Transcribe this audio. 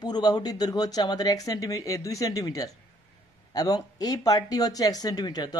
পুরো বাহুটির দৈর্ঘ্য হচ্ছে আমাদের 2 সেন্টিমিটার এবং এই পার্টটি হচ্ছে 1 সেন্টিমিটার। তো।